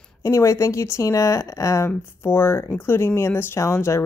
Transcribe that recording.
Anyway, thank you, Tina, for including me in this challenge. I